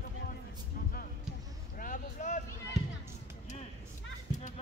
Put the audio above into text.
Bravo, Vlad!